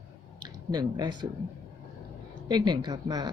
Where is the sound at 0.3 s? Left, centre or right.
Centre.